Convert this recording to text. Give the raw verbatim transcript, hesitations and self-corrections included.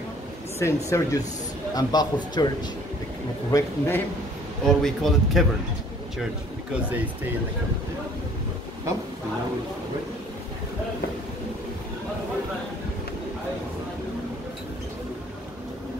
Saint Sergius and Bacchus Church, the correct name, or we call it Cavern Church because they stay in the cavern. Come.